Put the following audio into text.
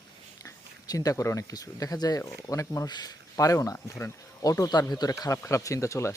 চিন্তা করে অনেক কিছু। দেখা যায় অনেক মানুষ পারেও না, ধরেন অটো তার ভেতরে খারাপ খারাপ চিন্তা চলে আসে।